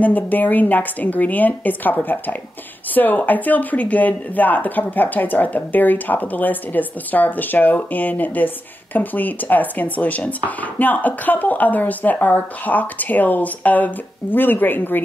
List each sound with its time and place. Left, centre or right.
0.0 s speech: left